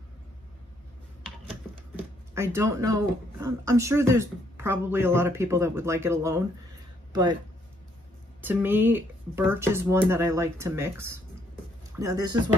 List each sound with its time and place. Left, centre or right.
2.3 s speech: centre
7.1 s a sound: centre
8.4 s speech: centre